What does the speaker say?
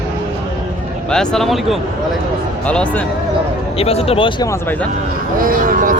ভাই আসসালামু আলাইকুম, ভালো আছেন? এই বাছুরটার বয়স কেমন আছে ভাইজান?